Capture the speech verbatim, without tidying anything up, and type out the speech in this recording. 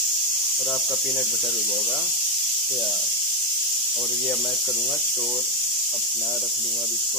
और आपका peanut butter हो जाएगा तैयार। और ये मैं करूँगा स्टोर, अपना रख लूँगा अब इसको।